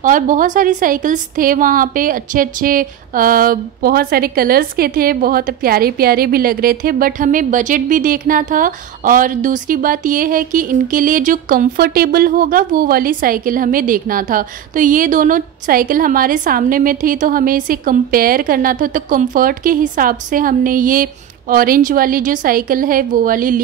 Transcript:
और बहुत सारी साइकिल्स थे वहाँ पे, अच्छे अच्छे बहुत सारे कलर्स के थे, बहुत प्यारे प्यारे भी लग रहे थे। बट हमें बजट भी देखना था और दूसरी बात ये है कि इनके लिए जो कंफर्टेबल होगा वो वाली साइकिल हमें देखना था। तो ये दोनों साइकिल हमारे सामने में थी, तो हमें इसे कंपेयर करना था। तो कंफर्ट के हिसाब से हमने ये ऑरेंज वाली जो साइकिल है वो वाली ली।